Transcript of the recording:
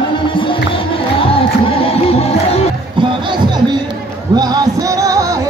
ከመሰቢ ወአሰራየ።